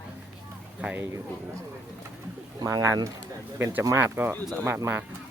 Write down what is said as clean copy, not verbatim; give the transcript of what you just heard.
ใครอยู่ มางานเบญจมาศก็สามารถมา